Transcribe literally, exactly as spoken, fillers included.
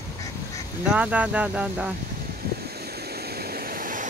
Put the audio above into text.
Да, да, да, да, да.